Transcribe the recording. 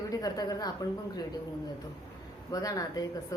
करता करता आपण पण क्रिएटिव्ह होऊन जातो. बघा ना आता हे कसं.